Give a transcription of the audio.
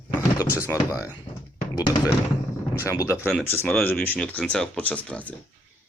To przesmarowałem budaprenem. Musiałem budapreny przesmarować, żeby mi się nie odkręcało podczas pracy.